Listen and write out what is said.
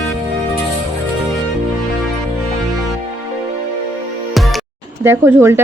দেখো ঝোলটা।